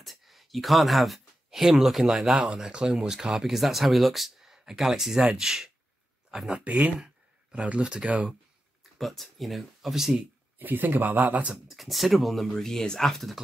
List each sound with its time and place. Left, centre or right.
0.0 s speech: centre
2.5 s speech: centre
6.5 s speech: right
8.9 s speech: centre
10.6 s speech: right
11.6 s speech: centre